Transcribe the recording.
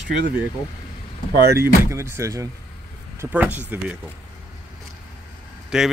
History of the vehicle prior to you making the decision to purchase the vehicle. David.